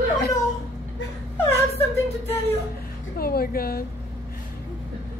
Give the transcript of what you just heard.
No, I have something to tell you. Oh my God.